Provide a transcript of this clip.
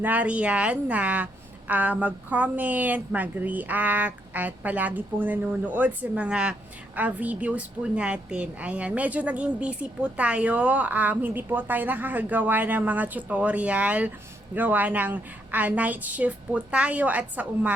Nariyan na mag-comment, mag-react, at palagi pong nanonood sa mga videos po natin. Ayan, medyo naging busy po tayo. Hindi po tayo nakakagawa ng mga tutorial. Gawa ng night shift po tayo at sa umaga.